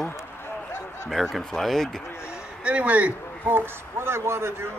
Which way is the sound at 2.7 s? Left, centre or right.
Right.